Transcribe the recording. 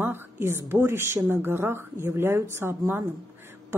И сборища на горах являются обманом.